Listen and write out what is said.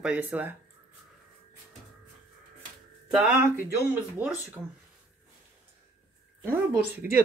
Повесила. Так, идем мы с борщиком. Ну, борщик, где?